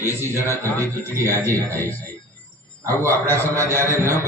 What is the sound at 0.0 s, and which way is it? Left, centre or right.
Speech, right.